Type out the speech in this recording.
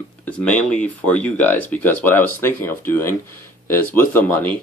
It's mainly for you guys, because what I was thinking of doing is with the money